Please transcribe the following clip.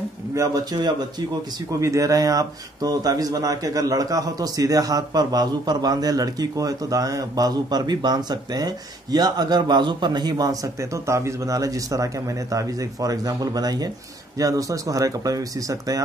या बच्चे हो या बच्ची को, किसी को भी दे रहे हैं आप, तो तावीज़ बना के अगर लड़का हो तो सीधे हाथ पर बाजू पर बांधे, लड़की को है तो दाएं बाजू पर भी बांध सकते हैं, या अगर बाजू पर नहीं बांध सकते तो तावीज़ बना लें, जिस तरह के मैंने तावीज़ एक फॉर एग्जाम्पल बनाई है। जी हाँ दोस्तों, इसको हरे कपड़े में भी सी सकते हैं।